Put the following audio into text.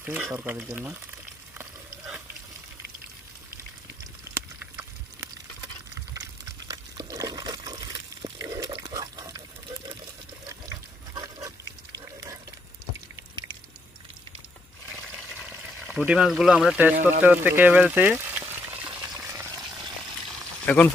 তরকারির জন্য। পুঁটি মাছগুলো আমরা টেস্ট করতে করতে খেয়ে ফেলছি। এখন।